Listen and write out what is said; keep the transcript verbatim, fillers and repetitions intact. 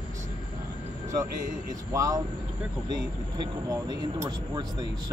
Uh, so it, it's wild. Pickleball. The, the pickleball, the indoor sports, they.